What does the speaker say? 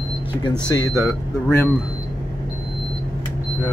As you can see, the rim.